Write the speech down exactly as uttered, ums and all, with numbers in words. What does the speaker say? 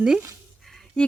ఈ.